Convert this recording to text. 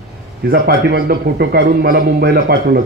तिचा पाठीमागनं फोटो काढून मला मुंबईला पाठवला.